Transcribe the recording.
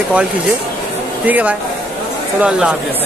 Call कीजिए। ठीक है भाई, चलो अल्लाह हाफिज़।